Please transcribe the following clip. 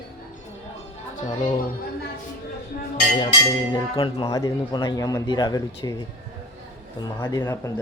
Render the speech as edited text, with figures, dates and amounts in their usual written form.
ચાલો, હવે આપણે નીલકંઠ મહાદેવનું પણ અહીંયા મંદિર આવેલું છે, તો મહાદેવના પણ.